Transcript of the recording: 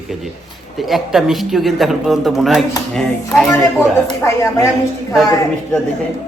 KG. তো একটা মিষ্টিও কিন্তু এখন পর্যন্ত মনে হয়, হ্যাঁ, খাই নাই পুরা। সমানে বলতেছি ভাইয়া, ভাইয়া মিষ্টি খায়। দেখো তো মিষ্টিটা দেখে।